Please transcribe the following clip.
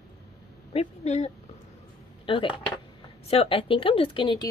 Ripping it. Okay, so I think I'm just gonna do